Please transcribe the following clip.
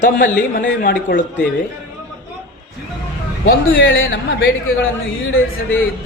ತಮ್ಮಲ್ಲಿ ಮನವಿ ಮಾಡಿಕೊಳ್ಳುತ್ತೇವೆ. ಒಂದು ವೇಳೆ ನಮ್ಮ ಬೇಡಿಕೆಗಳನ್ನು ಈಡೇರಿಸದೇ.